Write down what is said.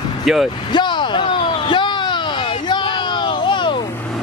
Yo. Yeah! Yeah! Yeah! Oh!